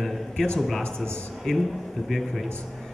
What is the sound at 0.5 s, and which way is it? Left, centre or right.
A man's voice, centre.